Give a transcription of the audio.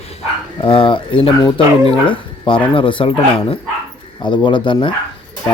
ഇതിന്റെ മൂത്ത കുഞ്ഞുങ്ങൾ പറന്ന് റിസൾട്ടഡാണ്. അതുപോലെ തന്നെ.